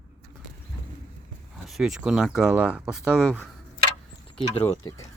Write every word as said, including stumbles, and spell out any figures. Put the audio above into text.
Свічку накала, поставив такий дротик.